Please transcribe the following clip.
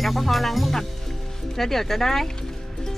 แอลกอฮอล์ล้างมือก่อน แล้วเดี๋ยวจะได้